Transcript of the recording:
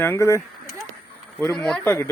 ഞങ്ങൾക്കിത് ഒരു മുട്ട കിട്ടി.